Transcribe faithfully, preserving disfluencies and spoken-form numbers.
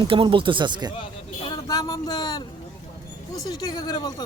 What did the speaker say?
কেমন বলতেছে আজকে? এটার দাম আমাদের পঁচিশ টাকা করে বলতো।